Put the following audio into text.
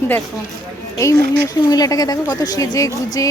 দেখো এই মহিষী মহিলাটাকে দেখো কত সেজে গুজে।